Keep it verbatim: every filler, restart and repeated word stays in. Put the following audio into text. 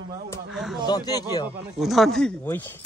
Dante ki ya. Udan değil. Oy.